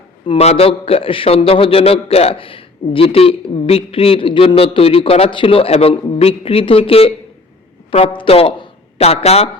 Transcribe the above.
মাদক সন্দেহজনক যেটি বিক্রির জন্য তৈরি করা ছিল এবং বিক্রি থেকে প্রাপ্ত টাকা।